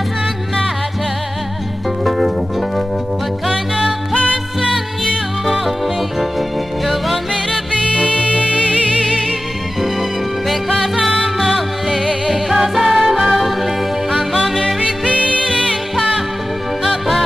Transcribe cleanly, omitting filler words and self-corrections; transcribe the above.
Doesn't matter what kind of person you want me to be, because I'm only repeating part.